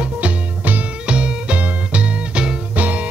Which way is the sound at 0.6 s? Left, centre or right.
Right.